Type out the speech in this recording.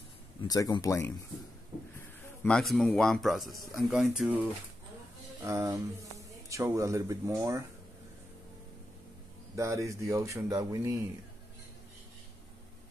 In second plane. Maximum one process. I'm going to show you a little bit more. That is the option that we need.